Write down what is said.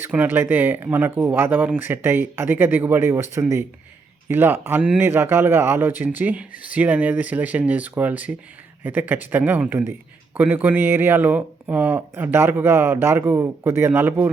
తీసుకున్నట్లయితే మనకు వాతావరణం సెట్ అయ్యి అధిక దిగుబడి వస్తుంది. ఇలా అన్ని రకాలుగా ఆలోచించి సీడ్ అనేది సెలెక్షన్ చేసుకోవాల్సి అయితే ఖచ్చితంగా ఉంటుంది. కొన్ని కొన్ని ఏరియాలో డార్క్ కొద్దిగా నలుపు.